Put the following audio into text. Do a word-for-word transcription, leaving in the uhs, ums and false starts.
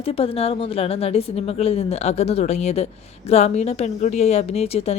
പതിനാറ് മുതലാണ് നടി സിനിമകളിൽ നിന്ന് അകന്നു തുടങ്ങിയത്. ഗ്രാമീണ പെൺകൊടിയായി അഭിനയിച്ച്.